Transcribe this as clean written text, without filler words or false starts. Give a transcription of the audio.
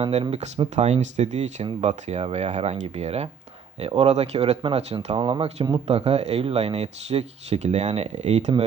Bir kısmı tayin istediği için batıya veya herhangi bir yere, oradaki öğretmen açığını tamamlamak için mutlaka Eylül ayına yetişecek şekilde, yani eğitim